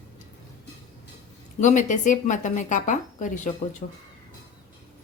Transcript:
ગમે તે શેપમાં તમે કાપા કરી શકો છો.